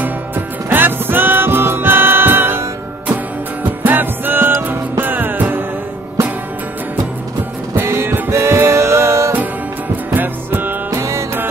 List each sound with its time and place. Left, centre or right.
0.7 s music: right
3.8 s music: right
7.7 s music: right
10.1 s music: right
11.0 s music: right